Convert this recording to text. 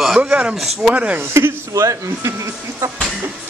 Look at him sweating. He's sweating.